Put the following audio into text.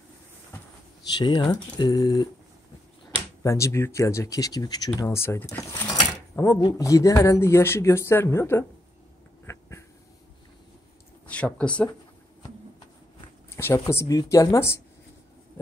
Şey ya, bence büyük gelecek. Keşke bir küçüğünü alsaydık. Ama bu 7 herhalde yaşı göstermiyor da. Şapkası. Şapkası büyük gelmez.